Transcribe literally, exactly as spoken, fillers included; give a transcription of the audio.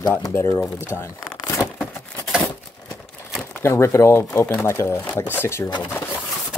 Gotten better over the time. Gonna rip it all open like a like a six-year-old.